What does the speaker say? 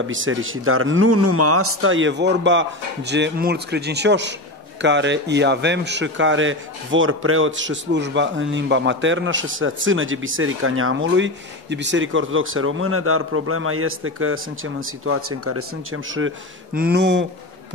Bisericii. Dar nu numai asta, e vorba de mulți credincioși care îi avem și care vor preoți și slujba în limba maternă și să țină de Biserica Neamului, de Biserica Ortodoxă Română, dar problema este că suntem în situație în care suntem și nu